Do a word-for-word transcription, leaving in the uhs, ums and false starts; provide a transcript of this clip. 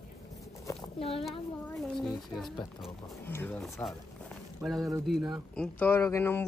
Non la vuole. Sì, sì, aspetta papà, deve alzare. Guarda la carotina. Un toro che non